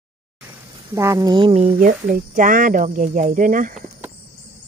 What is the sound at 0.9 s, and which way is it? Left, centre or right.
Speech, centre.